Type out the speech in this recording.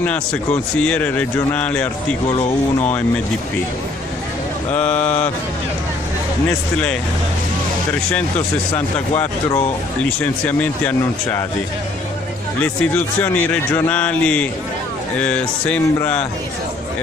Consigliere regionale articolo 1 MDP. Nestlé, 364 licenziamenti annunciati. Le istituzioni regionali sembra